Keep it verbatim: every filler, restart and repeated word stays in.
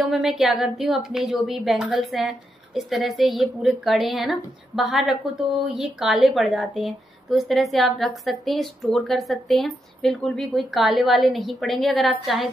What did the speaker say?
में मैं क्या करती हूँ, अपने जो भी बैंगल्स हैं इस तरह से ये पूरे कड़े हैं ना, बाहर रखो तो ये काले पड़ जाते हैं, तो इस तरह से आप रख सकते हैं, स्टोर कर सकते हैं, बिल्कुल भी कोई काले वाले नहीं पड़ेंगे। अगर आप चाहें।